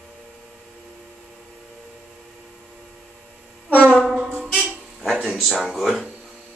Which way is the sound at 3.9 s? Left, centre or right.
Centre.